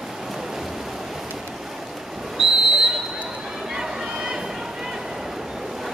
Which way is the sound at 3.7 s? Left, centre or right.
Centre.